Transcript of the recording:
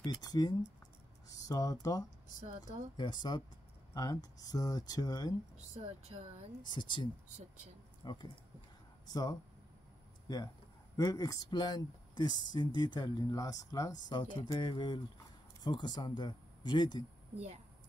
Between Sodo, Sodo, yeah, Sod and Sechen, Sechen, Sechin. Sechin. Okay. So, yeah, we've explained this in detail in last class. So today we'll focus on the reading. Yeah.